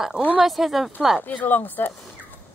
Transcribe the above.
Almost has a flip. Use a long stick.